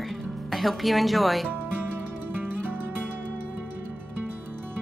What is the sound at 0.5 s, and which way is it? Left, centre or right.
Speech, centre.